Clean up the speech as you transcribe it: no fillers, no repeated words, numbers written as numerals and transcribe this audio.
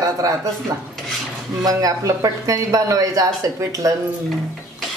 राहतच ना, मग आपलं पटकन बनवायचं असं पिठलं.